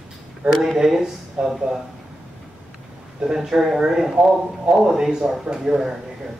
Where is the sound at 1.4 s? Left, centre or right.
Right.